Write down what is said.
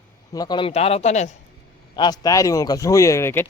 નકર અમે તારવતા ને આ તારી હું કે જોઈએ.